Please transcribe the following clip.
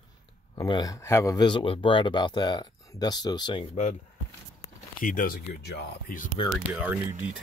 I'm going to have a visit with Brad about that. Dust those things, bud. He does a good job. He's very good. Our new